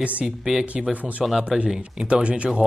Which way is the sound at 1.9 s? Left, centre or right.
Right.